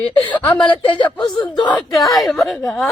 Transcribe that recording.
आम्हाला त्याच्यापासून धोका आहे बघा.